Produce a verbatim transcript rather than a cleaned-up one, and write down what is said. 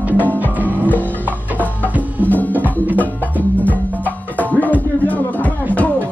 We gonna give y'all a crash course.